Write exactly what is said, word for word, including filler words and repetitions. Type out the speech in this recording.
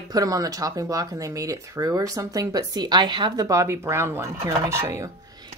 Put them on the chopping block and they made it through or something. But see, I have the Bobbi Brown one. Here, let me show you.